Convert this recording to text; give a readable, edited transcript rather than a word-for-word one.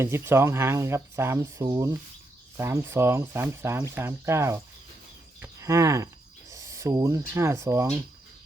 เป็น12หางครับ30 32 33 39 50 52